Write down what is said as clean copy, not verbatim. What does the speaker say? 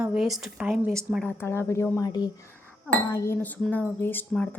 Waste time waste ಮಾಡತ್ತಾಳ video ಮಾಡಿ, ಏನು ಸುಮ್ಮನೆ ವೇಸ್ಟ್ ಮಾಡ್ತಾಳೆ.